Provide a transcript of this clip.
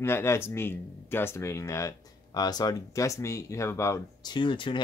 That's me guesstimating that. So I'd guesstimate you have about 2 to 2.5